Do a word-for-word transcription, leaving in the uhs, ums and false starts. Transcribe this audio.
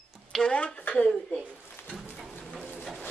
Doors closing.